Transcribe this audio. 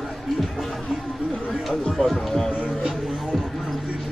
I'm just fucking around anyway.